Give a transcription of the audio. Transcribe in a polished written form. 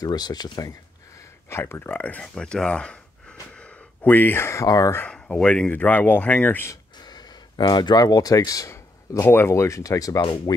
There is such a thing, hyperdrive. But we are awaiting the drywall hangers. Drywall takes, the whole evolution takes about a week.